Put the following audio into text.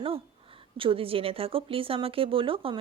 যদি জেনে থাকো প্লিজ আমাকে বলো।